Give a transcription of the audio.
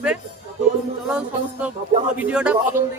তো চলো সমস্ত পুরো ভিডিওটা প্রথম।